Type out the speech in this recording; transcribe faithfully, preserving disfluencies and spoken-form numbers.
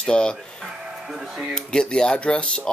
Uh, get the address.